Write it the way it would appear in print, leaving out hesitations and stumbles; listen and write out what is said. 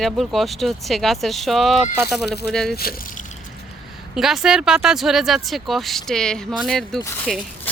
আব্বুর কষ্ট হচ্ছে, গাছের সব পাতা বলে পড়ে গেছে, গাছের পাতা ঝরে যাচ্ছে কষ্টে, মনের দুঃখে।